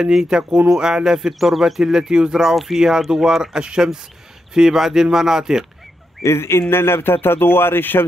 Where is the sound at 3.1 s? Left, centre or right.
Centre.